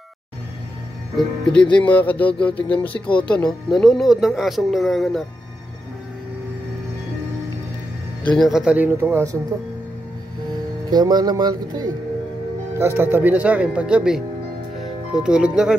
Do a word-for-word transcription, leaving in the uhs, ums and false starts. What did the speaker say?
Good evening mga kadogo. Tignan mo si Cotton, no? Nanonood ng asong nanganganak. Ganyan katalino tong asong to. Kaya mahal na mahal kita eh. Tapos tatabi na sa akin paggabi. Tutulog na kami.